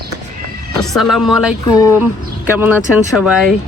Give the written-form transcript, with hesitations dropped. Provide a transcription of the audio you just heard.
আসসালামু আলাইকুম, কেমন আছেন সবাই?